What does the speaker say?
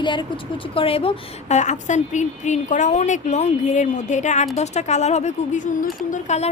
লেয়ারে কুচি কুচি করা এবং আফসান প্রিন্ট প্রিন্ট করা, অনেক লং ঘেরের মধ্যে। এটা 8-10টা কালার হবে, খুবই সুন্দর সুন্দর কালার।